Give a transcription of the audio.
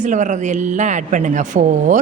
வர்றது எல்லாம் ஆட் பண்ணுங்கள். 4.